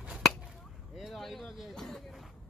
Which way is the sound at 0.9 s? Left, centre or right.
Centre.